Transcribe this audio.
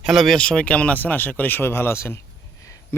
Hello বিয়ার, সবাই কেমন আছেন? আশা করি সবাই ভালো আছেন।